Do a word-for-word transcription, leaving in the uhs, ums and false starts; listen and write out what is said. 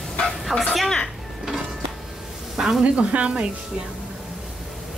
好香啊！爆呢個蝦米香。